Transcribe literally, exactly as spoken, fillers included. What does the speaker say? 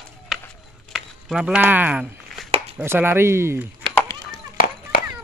Pelan-pelan. Gak usah lari.